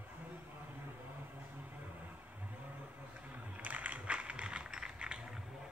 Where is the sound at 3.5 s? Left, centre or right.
Right.